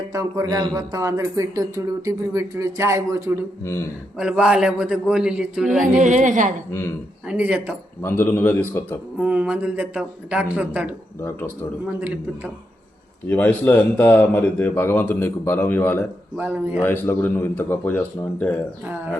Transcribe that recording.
చేస్తాం, కూరగాయలు కొత్తాం, అందరికి పెట్టొచ్చుడు, టిఫిన్ పెట్టుడు, చాయ్ పోచుడు, వాళ్ళు బాగాలేకపోతే గోళీలు ఇచ్చుడు, అన్ని చేస్తాం. మందులు నువ్వే తీసుకొస్తావు? మందులు తెస్తాం, డాక్టర్ వస్తాడు. డాక్టర్ వస్తాడు. మందులు ఇప్పిస్తాం. ఈ వయసులో ఎంత మరి భగవంతుడు నీకు బలం ఇవ్వాలి. బలం. ఈ వయసులో కూడా నువ్వు ఇంత గొప్ప చేస్తున్నావు అంటే.